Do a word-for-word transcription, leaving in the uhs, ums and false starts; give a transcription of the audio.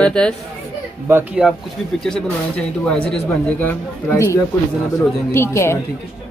जबरदस्त। बाकी आप कुछ भी पिक्चर से बनवाना चाहिए तो वो as it is बन जाएगा। प्राइस भी आपको रीजनेबल हो जाएंगे। ठीक है। ठीक है।